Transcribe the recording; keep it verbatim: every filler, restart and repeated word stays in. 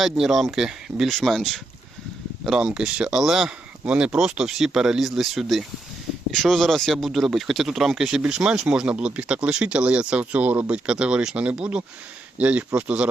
Медні рамки більш-менш рамки ще, але вони просто всі перелізли сюди. І що зараз я буду робити? Хоча тут рамки ще більш-менш, можна було б їх так лишити, але я це, цього робити категорично не буду. Я їх просто зараз.